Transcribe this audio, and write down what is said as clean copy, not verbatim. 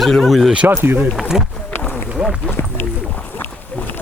Le bruit des chats, tu dirais.